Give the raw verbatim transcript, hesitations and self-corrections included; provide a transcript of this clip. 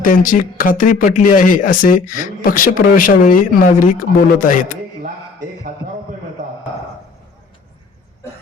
त्यांची खात्री पटली आहे, असे पक्षप्रवेशावेळी नागरिक बोलत आहेत. एक लाख एक हजार रुपये मिळतात.